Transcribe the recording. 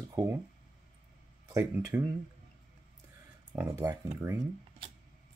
A cool one. Clayton Tune on the black and green.